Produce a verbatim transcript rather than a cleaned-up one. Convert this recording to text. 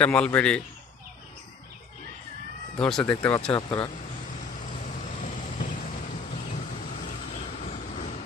Mulberry ধরছে, দেখতে পাচ্ছেন আপনারা।